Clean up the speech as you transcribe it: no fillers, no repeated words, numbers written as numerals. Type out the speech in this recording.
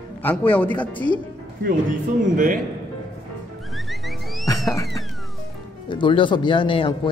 앙꼬야 어디 갔지? 그게 어디 있었는데? 놀려서 미안해, 앙꼬야.